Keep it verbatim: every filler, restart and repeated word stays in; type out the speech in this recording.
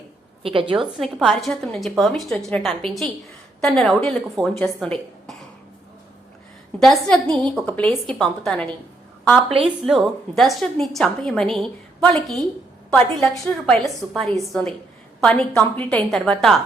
ఇక జ్యోత్స్నకి పారిజాతం నుంచి పర్మిషన్ వచ్చినట్టు అనిపించి తన రౌడీలకు ఫోన్ చేస్తుంది. దశరథ్ని ఒక ప్లేస్కి పంపుతానని, ఆ ప్లేస్లో దశరథ్ని చంపేయమని వాళ్ళకి పది లక్షల రూపాయల సుపారీ ఇస్తుంది. పని కంప్లీట్ అయిన తర్వాత.